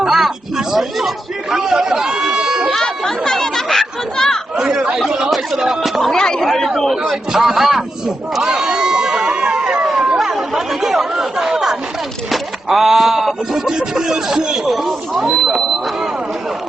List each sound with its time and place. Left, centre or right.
0.0 s speech: centre
2.2 s run: centre
2.8 s chatter: centre
4.5 s speech: centre
6.1 s speech: centre
6.4 s speech: centre
6.9 s speech: centre
8.4 s a sound: centre
10.2 s chatter: centre
11.2 s speech: centre